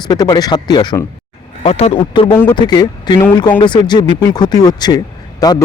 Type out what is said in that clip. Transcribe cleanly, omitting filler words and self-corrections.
পেতে পারে 7টি আসন। অর্থাৎ উত্তরবঙ্গ থেকে তৃণমূল কংগ্রেসের যে বিপুল ক্ষতি হচ্ছে তা।